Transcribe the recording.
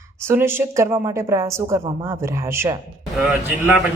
સુનિશ્ચિત કરવા માટે પ્રયાસો કરવામાં આવી રહ્યા છે. જિલ્લા.